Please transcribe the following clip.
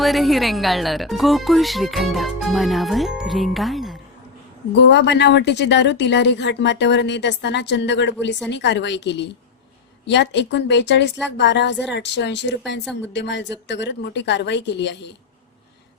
वरही रेंगाळणार. गोकुळ श्रीखंड, मनावर रेंगाळणार. गोवा बनावटीची दारू तिलारी घाटमाथ्यावर नेत असताना चंदगड पोलिसांनी कारवाई केली. यात एकूण 42,12,880 रुपयांचा मुद्देमाल जप्त करत मोठी कारवाई केली आहे.